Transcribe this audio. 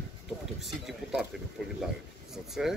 Тобто всі депутати відповідають за це.